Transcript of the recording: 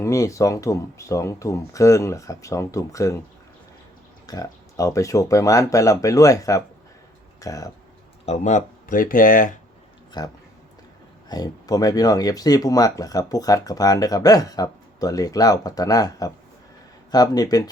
มี 2 ทุ่ม 2 ทุ่มครึ่งแหละครับ 2 ทุ่มครึ่ง ก็เอาไปโชคไปหมานไปร่ำไปรวยครับ ครับ เอามาเผยแพร่ ครับ ให้พ่อแม่พี่น้อง FC ผู้มักล่ะครับ ผู้ขัดกะผ่านเด้อครับเด้อครับ ตัวเลขลาวพัฒนาครับ ครับ นี่เป็น